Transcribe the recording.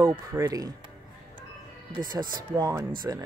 So pretty. This has swans in it.